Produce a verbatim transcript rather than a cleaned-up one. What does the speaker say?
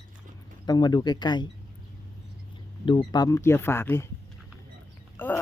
ต้องมาดูใกล้ๆ ดูปั๊มเกียร์ฝากดิ